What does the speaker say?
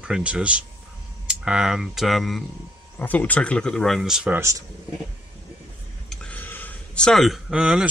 Printers, and I thought we'd take a look at the Romans first. So let's